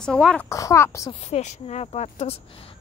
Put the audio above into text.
There's a lot of crops of fish in there, but there's